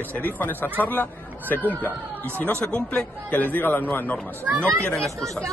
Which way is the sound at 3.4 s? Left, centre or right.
Left.